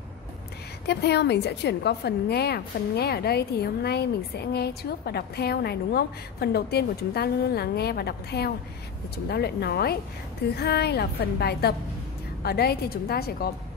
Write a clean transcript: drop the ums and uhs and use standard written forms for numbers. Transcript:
Tiếp theo mình sẽ chuyển qua phần nghe. Phần nghe ở đây thì hôm nay mình sẽ nghe trước và đọc theo này, đúng không? Phần đầu tiên của chúng ta luôn luôn là nghe và đọc theo để chúng ta luyện nói. Thứ hai là phần bài tập. Ở đây thì chúng ta sẽ có